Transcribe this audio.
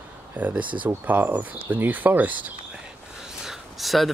This is all part of the New Forest. So the